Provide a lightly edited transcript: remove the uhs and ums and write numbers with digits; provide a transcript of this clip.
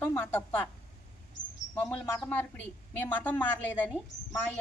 మా తప్ప. మమ్మల్ని మత మార్పిడి, మేము మతం మారలేదని మా.